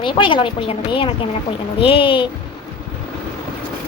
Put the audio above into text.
রে, পড়ে গেল রে, পড়ে গেল রে, আমার ক্যামেরা পড়ে গেল রে।